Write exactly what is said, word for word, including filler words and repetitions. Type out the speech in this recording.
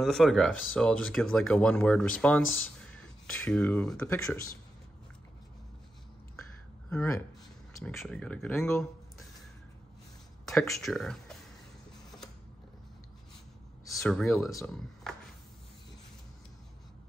Of the photographs. So I'll just give like a one-word response to the pictures. All right, let's make sure I get a good angle. Texture. Surrealism.